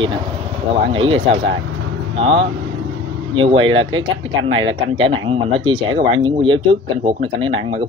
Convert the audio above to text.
Nè, các bạn nghĩ là sao xài đó. Như vậy là cái cách canh này là canh trở nặng, mình nó chia sẻ các bạn những video trước, canh phục này canh cái nặng mà.